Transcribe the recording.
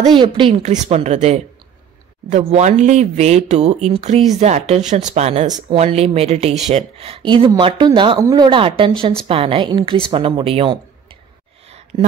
அதை எப்படி இன்க்ரீஸ் பண்ணுறது? The only way to increase the attention span is only meditation. இது மட்டும்தான் உங்களோட அட்டென்ஷன் ஸ்பேனை இன்க்ரீஸ் பண்ண முடியும்.